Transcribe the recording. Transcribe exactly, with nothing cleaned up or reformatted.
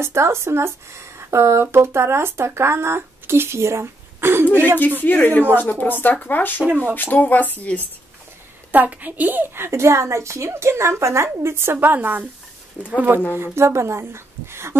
Остался у нас э, полтора стакана кефира. Ну, или кефира, или, или можно простоквашу, или молоко. Что у вас есть. Так, и для начинки нам понадобится банан. Два вот, банана. Два банана.